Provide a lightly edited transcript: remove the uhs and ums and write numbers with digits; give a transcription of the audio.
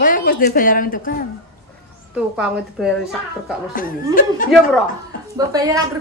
Kowe wis dibayaran tukang. Tukang dibayar sak berkak wis iki. Ya, Bro. Mbok bayar.